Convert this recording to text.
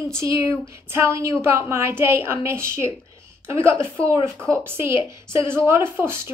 To you, telling you about my day, I miss you. And we got the Four of Cups here. So there's a lot of frustration.